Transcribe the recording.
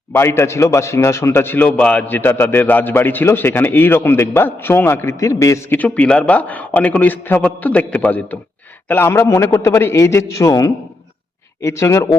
বাড়িটা ছিল বা সিংহাসনটা ছিল বা যেটা তাদের রাজবাড়ি ছিল, সেখানে এই রকম দেখবা চোঙ আকৃতির বেশ কিছু পিলার বা অনেকগুলো স্থাপত্য দেখতে পাওয়া যেত। তাহলে আমরা মনে করতে পারি এই যে চোঙ, এই চোঙের।